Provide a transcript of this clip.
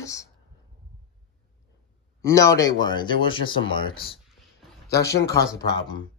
No, they weren't. There was just some marks. That shouldn't cause a problem.